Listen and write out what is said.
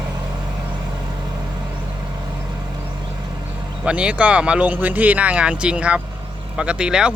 วันนี้ก็มาลงพื้นที่หน้างานจริงครับ ปกติแล้ว